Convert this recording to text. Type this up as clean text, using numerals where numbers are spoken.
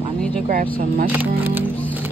I need to grab some mushrooms.